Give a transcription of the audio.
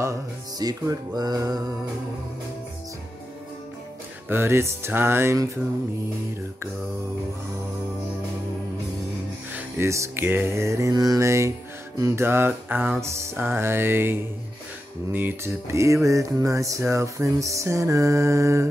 Secret worlds. But it's time for me to go home. It's getting late and dark outside. Need to be with myself and center.